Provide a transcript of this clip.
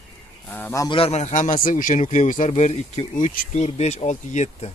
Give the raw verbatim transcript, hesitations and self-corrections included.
Mana bular mana hammasi o'sha nukleuslar bir, ikki, uch, to'rt, besh, olti, yetti.